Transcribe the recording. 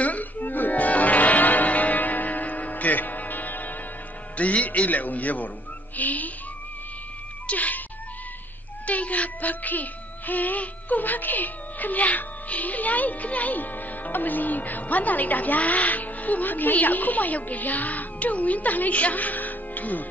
ကဲတရီအိတ်လိုက်အောင်ရဲဘော်တို့ ဟေးတိုင်ကဘခေဟဲကိုဘခေခမညာခမညာကြီးခမညာကြီးအမလီဝမ်းသာလိုက်တာဗျာ ကိုဘခေ အခုမှရောက်တယ်ဗျာ တော့ဝင်းသာလိုက်တာ။